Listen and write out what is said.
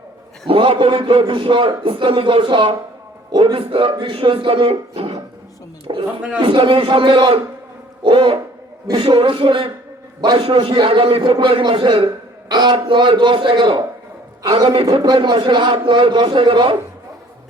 মহাপবিত্র বিশ্ব ইসলামী জলসা ও বিশ্ব ইসলামী সম্মেলন ও বিশ্ব ওরস শরীফ 22 রশি আগামী ফেব্রুয়ারি মাসের 8, 9, 10, 11, আগামী ফেব্রুয়ারি মাসের 8, 9, 10, 11।